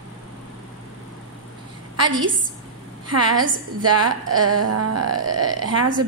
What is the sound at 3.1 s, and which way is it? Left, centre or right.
Speech, right.